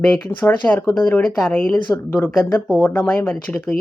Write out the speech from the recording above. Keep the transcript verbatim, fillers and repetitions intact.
Baking soda ചേർക്കുന്നതിലൂടെ തറയിലെ ദുർഗന്ധം പൂർണ്ണമായും വലിച്ചെടുക്കുകയും.